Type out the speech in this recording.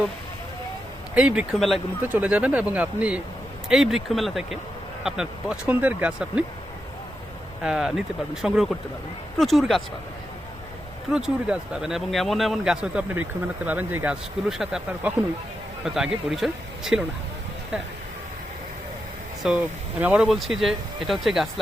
এই বৃক্ষমেলাগুলোতে চলে যাবেন এবং আপনি এই বৃক্ষমেলা থেকে আপনার পছন্দের গাছ আপনি নিতে পারবেন, সংগ্রহ করতে পারবেন। প্রচুর গাছ পাবেন, প্রচুর গাছ পাবেন এবং এমন এমন গাছ হয়তো আপনি বৃক্ষমেলাতে পাবেন যে গাছগুলোর সাথে আপনার কখনোই হয়তো আগে পরিচয় ছিল না। হ্যাঁ, সো আমি আবারও বলছি যে এটা হচ্ছে গাছ।